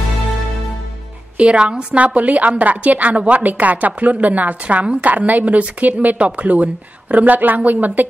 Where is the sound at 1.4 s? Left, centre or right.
Right.